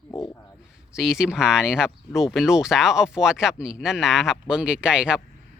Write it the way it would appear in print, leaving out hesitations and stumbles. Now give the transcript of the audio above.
45 นี่ครับ ลูกเป็นลูกสาวออฟฟอร์ดครับนี่นั่นหนาครับ เบิ้งใกล้ๆครับ